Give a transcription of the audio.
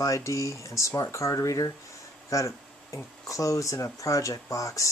ID and Smartcard reader. Got it enclosed in a project box.